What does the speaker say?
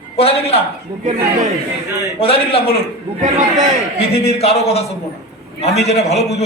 কোথায় লিখলাম? বুকের মধ্যে। কোথায় লিখলাম বলুন? বুকের মধ্যে। পৃথিবীর কারো কথা শুনবো না, আমি যেটা ভালো বুঝবো।